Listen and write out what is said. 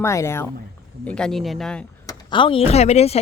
ใหม่แล้ว เป็นการยืนยันได้ เอางี้ใครไม่ได้ใช้